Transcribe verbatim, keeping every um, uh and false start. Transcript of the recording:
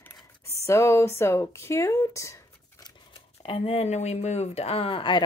So, so cute. And then we moved on. I